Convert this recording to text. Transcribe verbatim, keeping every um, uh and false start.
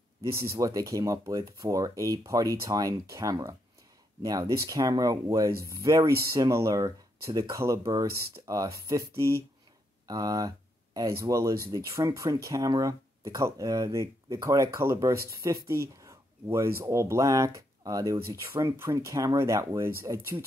This is what they came up with for a party time camera. Now, this camera was very similar to the Colorburst uh, fifty, uh, as well as the trim print camera. The, uh, the, the Kodak Colorburst fifty was all black. Uh, there was a trim print camera that was a two.